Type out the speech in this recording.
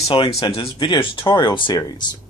Sewing Centre's video tutorial series.